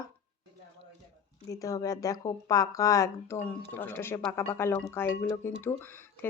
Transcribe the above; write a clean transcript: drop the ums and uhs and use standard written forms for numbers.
দিতে হবে। আর দেখো পাকা একদম টসটসে পাকা পাকা লঙ্কা, এগুলো কিন্তু।